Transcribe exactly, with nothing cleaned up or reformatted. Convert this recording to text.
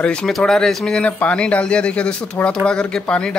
और इसमें थोड़ा रेशमी जी ने पानी डाल दिया। देखिए दोस्तों थोड़ा थोड़ा करके पानी।